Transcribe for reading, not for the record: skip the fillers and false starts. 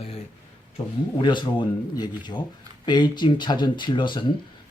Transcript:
좀 우려스러운 얘기죠. 베이징 찾은 틸러슨.